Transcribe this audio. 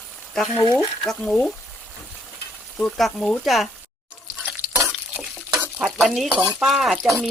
กากหมูกากหมู สูตรกากหมูจ้ะ ผัดวันนี้ของป้าจะมี